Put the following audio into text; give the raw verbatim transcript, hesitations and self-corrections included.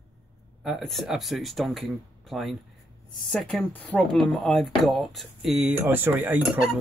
Uh, it's absolutely stonking plane. Second problem I've got is, oh sorry, a problem.